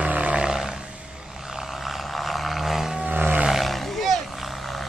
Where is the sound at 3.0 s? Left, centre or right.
Right.